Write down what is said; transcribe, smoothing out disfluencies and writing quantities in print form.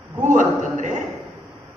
ಗು ಅಂತಂದ್ರೆ.